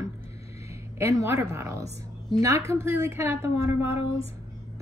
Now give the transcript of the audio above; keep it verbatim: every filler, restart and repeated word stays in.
And water bottles. Not completely cut out the water bottles,